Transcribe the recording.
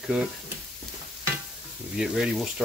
Cook. We get ready, we'll start.